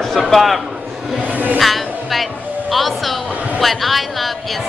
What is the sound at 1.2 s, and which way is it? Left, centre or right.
Speech, right.